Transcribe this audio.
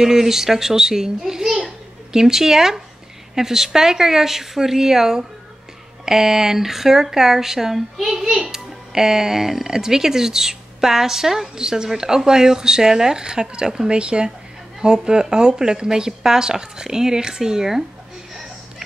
Zullen jullie straks wel zien. Kimchi, ja. Even een spijkerjasje voor Rio. En geurkaarsen. En het weekend is het dus Pasen. Dus dat wordt ook wel heel gezellig. Ga ik het ook een beetje hopelijk een beetje paasachtig inrichten hier.